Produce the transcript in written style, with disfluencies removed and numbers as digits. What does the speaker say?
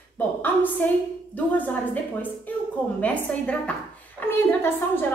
Bom, almocei, 2 horas depois eu começo a hidratar. A minha hidratação